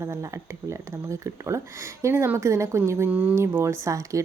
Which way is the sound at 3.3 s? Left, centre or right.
Right.